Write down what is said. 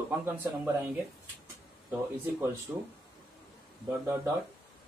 कौन कौन से नंबर आएंगे? तो is equals to dot dot dot.